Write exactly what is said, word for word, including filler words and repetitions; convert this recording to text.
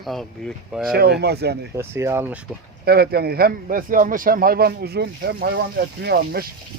Ha, büyük bayağı bir şey olmaz yani. Besiye almış bu. Evet, yani hem besi almış hem hayvan uzun hem hayvan etini almış.